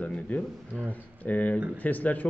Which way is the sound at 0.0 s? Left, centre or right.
Left.